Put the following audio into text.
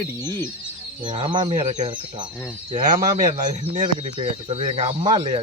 என் மாமியாரை கேட்கட்டா? என் மாமியார் நான் என்ன எதுக்கு நீ போய் கேட்க சொல்ற? எங்க அம்மா இல்லையா?